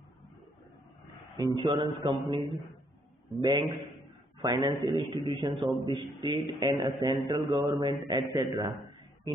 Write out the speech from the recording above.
Insurance companies, banks, financial institutions of the state and a central government, etc.